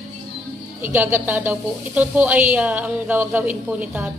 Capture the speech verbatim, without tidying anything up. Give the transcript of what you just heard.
Igagata daw po. Ito po ay uh, ang gawagawin po ni Tatay.